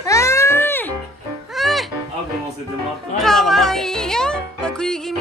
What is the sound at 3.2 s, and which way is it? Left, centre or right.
Music, centre.